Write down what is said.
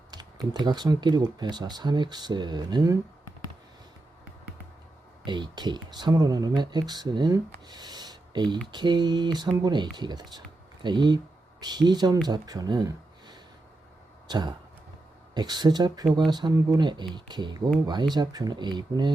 그럼 대각선끼리 곱해서 3x는 ak, 3으로 나누면 x는 ak 3분의 ak가 되죠. 그러니까 이 B점 좌표는 자, x좌표가 3분의 ak고 y좌표는 a분의